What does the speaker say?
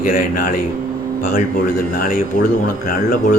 நாளை பகல் பொழுதில், நாளைய பொழுது உனக்கு நல்ல பொழுது.